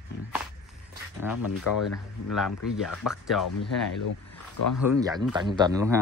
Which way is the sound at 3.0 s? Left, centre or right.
Centre.